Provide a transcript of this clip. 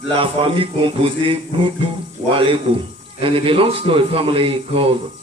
De la famille composée Brutu Waleko. And it belongs to a family called